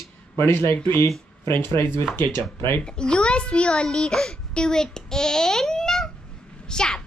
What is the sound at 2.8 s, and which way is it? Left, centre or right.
A child's voice, left.